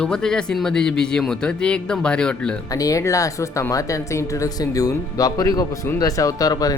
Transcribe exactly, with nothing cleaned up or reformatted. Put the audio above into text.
सोबतच या सीन मध्ये जे बीजीएम होतं ते एकदम भारी वाटलं. आणि एंडला अश्वत्थामा त्यांचं इंट्रोडक्शन देऊन द्वापरयुगापासून दशावतारापर्यंत.